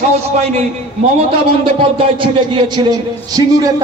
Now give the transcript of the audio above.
সাহস পায়নি, মমতা বন্দ্যোপাধ্যায় ছুটে গিয়েছিলেন সিঙ্গুরে।